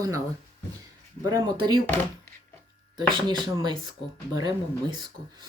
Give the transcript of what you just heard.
Погнали. Беремо тарілку, точніше миску. Беремо миску.